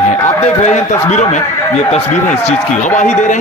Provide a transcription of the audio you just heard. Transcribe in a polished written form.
हैं। आप देख रहे हैं तस्वीरों में, ये तस्वीरें इस चीज की गवाही दे रही।